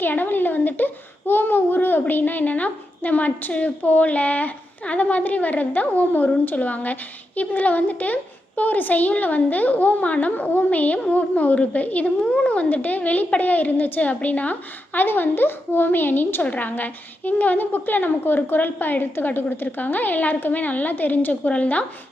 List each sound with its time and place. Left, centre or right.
0.0 s a woman's voice: left